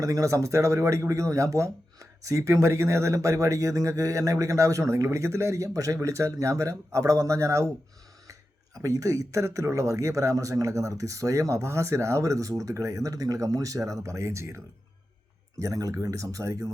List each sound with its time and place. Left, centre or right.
0.0 s speech: right